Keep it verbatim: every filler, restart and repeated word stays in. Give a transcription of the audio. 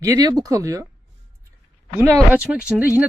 Geriye bu kalıyor. Bunu açmak için de yine